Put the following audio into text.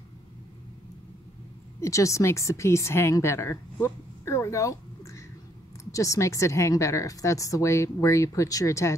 It just makes the piece hang better. Whoop, here we go. It just makes it hang better if that's the way where you put your attachment.